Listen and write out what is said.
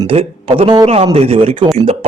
11ஆம் தேதி வரைக்கும் இந்த